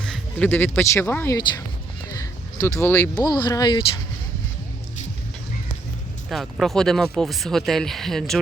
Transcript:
Люди відпочивають, тут волейбол грають. Так, проходимо повз готель.